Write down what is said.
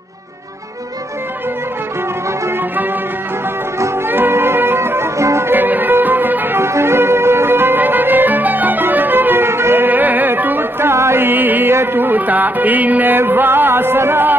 Τούτα είναι βάσανα.